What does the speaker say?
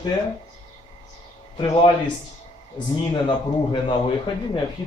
Тривалість зміни напруги на виході необхідно.